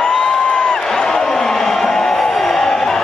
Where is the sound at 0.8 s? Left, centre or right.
Centre.